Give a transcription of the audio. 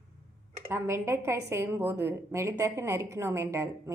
நாம் வெண்டைக்காய் செய்யும்போது மெலிதாக நறுக்கினோம் என்றால்.